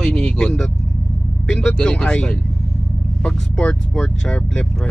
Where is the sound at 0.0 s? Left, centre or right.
Centre.